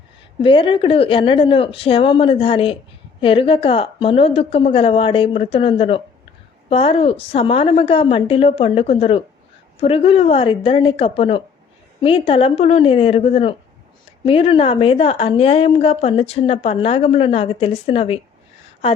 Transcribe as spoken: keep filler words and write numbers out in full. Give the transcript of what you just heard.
వేరొకడు ఎన్నడను క్షేమమును దాని ఎరుగక మనోదుఖము గలవాడై మృతినొందును. వారు సమానముగా మంటిలో పండుకుందురు, పురుగులు వారిద్దరిని కప్పును. మీ తలంపులు నేను ఎరుగుదును. మీరు నా మీద అన్యాయంగా పన్నుచున్న పన్నాగములు నాకు తెలిసినవి.